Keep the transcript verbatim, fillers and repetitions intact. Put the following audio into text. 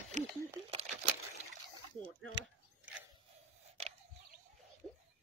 โหดใช่ไหม